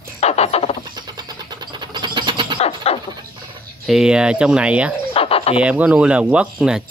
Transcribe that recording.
Thì trong này á thì em có nuôi là quất nè.